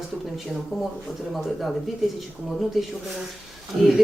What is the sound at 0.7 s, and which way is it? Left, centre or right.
Speech, centre.